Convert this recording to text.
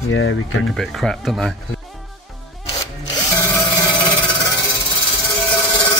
Yeah, we can. Look a bit crap, don't they?